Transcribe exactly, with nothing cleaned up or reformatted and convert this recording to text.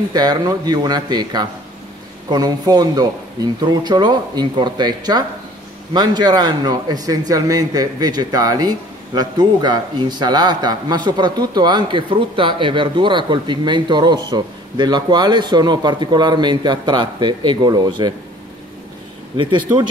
All'interno di una teca, con un fondo in truciolo, in corteccia. Mangeranno essenzialmente vegetali, lattuga, insalata, ma soprattutto anche frutta e verdura col pigmento rosso, della quale sono particolarmente attratte e golose. Le testuggini